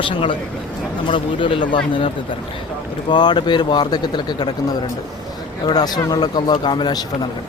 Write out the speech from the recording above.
നമ്മുടെ വീടുകളിൽ അള്ളാഹു നിലനിർത്തി തരട്ടെ. ഒരുപാട് പേര് വാർദ്ധക്യത്തിലൊക്കെ കിടക്കുന്നവരുണ്ട്. അവരുടെ അസുഖങ്ങളിലൊക്കെ അള്ളാഹു കാമിലാശിഫ നൽകട്ടെ.